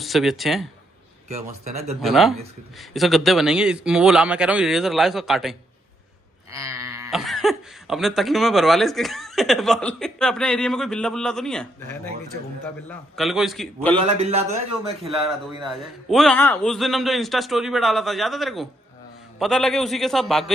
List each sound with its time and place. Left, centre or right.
0.0 s speech: centre
1.3 s speech: centre
2.0 s speech: centre
13.1 s speech: centre
14.0 s a man's voice: centre
15.0 s speech: centre